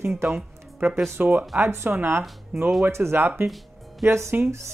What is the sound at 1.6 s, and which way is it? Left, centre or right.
Speech, right.